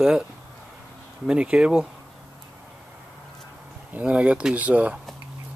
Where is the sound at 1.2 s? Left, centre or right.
Centre.